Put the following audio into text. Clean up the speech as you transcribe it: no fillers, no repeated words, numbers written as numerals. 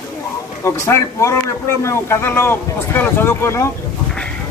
ఒకసారి పూర్వం ఎప్పుడో మేము కథల్లో పుస్తకాలు చదువుకున్నాం.